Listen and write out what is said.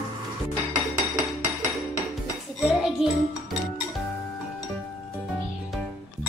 Mix it well again.